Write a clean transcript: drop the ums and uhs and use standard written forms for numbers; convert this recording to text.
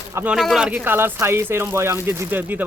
আপনি অনেকগুলো আর কি কালার সাইজ এরকম বয় আমি দিতে।